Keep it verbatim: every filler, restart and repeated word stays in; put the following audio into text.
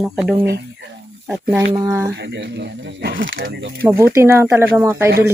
Kadumi. At na yung mga mabuti na lang talaga, mga kaidol.